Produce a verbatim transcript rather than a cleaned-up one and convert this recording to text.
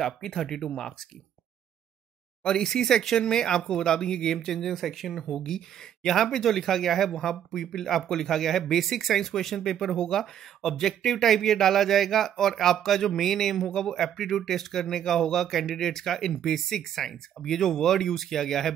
आपकी thirty two marks की। और इसी सेक्शन में आपको बता दूं ये game changing section होगी। यहाँ पे जो लिखा गया है वहाँ पीपल आपको लिखा गया है basic science question paper होगा, ऑब्जेक्टिव टाइप ये डाला जाएगा और आपका जो मेन एम होगा वो एप्टीट्यूड टेस्ट करने का होगा कैंडिडेट्स का in basic science. अब ये जो वर्ड यूज किया गया है।